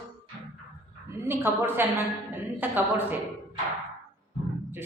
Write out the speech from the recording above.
అన్ని కబోర్డ్సే అన్న, ఎంత కబోర్డ్సే.